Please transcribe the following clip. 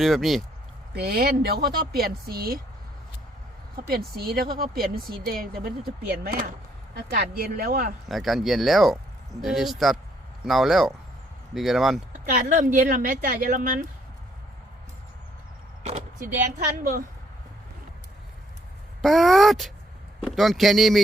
แบบนี้ เป็นเดี๋ยวเขาต้องเปลี่ยนสี เขาเปลี่ยนสีแล้วเขาก็เปลี่ยนเป็นสีแดงแต่มันจะเปลี่ยนไหมอ่ะ อากาศเย็นแล้วอ่ะ อากาศเย็นแล้วเดี๋ยวนี้สตาร์ทหนาวแล้วดีเยอรมัน อากาศเริ่มเย็นแล้วแม่จ้าเยอรมัน สีแดงทันบ่ ปาดต้นแค่นี้มี